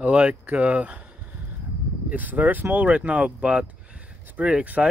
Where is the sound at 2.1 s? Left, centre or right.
Right.